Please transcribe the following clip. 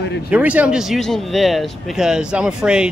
The reason I'm just using this because I'm afraid.